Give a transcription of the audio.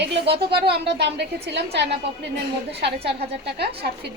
এগুলো গতবারও আমরা দাম রেখেছিলাম চায়না পপলিনের মধ্যে 4500 টাকা, 7 ফিট।